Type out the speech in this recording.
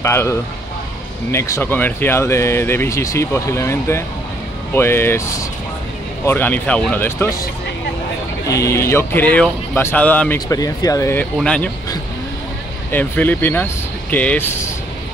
Nexo comercial de BGC posiblemente, pues organiza uno de estos. Y yo creo, basada en mi experiencia de un año en Filipinas, que es